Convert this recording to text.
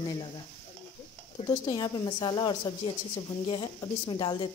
लगा। तो दोस्तों यहाँ पे मसाला और सब्जी अच्छे से भुन गया है। अब इसमें डाल देते।